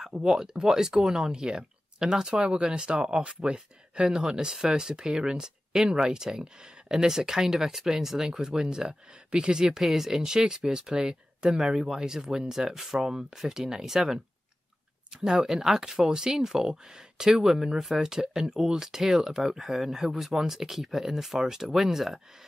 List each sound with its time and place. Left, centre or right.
0.0 s speech: centre
15.4 s speech: centre